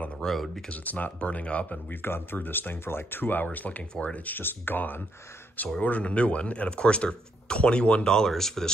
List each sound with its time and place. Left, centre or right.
0.2 s speech: centre
0.7 s speech: left
2.0 s speech: left
5.8 s speech: left; by 8.7 s centre